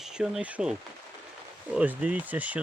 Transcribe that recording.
Що знайшов? Ось дивіться, що.